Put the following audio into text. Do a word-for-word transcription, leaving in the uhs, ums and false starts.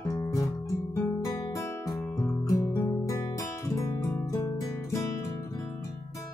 (no speech)